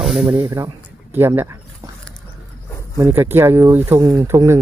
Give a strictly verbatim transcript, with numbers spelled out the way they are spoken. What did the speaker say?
ในมื้อนี้พี่น้องเกียมเนี่ย มื้อนี้ก็เกี่ยวอยู่อีกทงทงหนึ่ง.